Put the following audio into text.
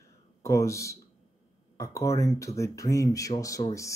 Because according to the dream she also